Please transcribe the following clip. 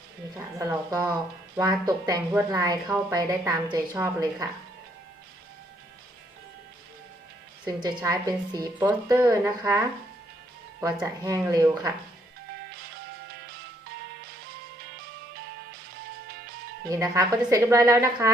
นี่ค่ะแล้วเราก็วาดตกแต่งลวดลายเข้าไปได้ตามใจชอบเลยค่ะ ซึ่งจะใช้เป็นสีโปสเตอร์นะคะ ก็จะแห้งเร็วค่ะ นี่นะคะก็จะเสร็จเรียบร้อยแล้วนะคะ